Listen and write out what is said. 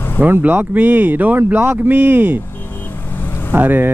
Don't block me, don't block me. अरे.